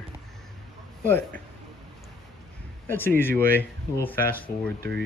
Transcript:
But that's an easy way, a little fast forward through.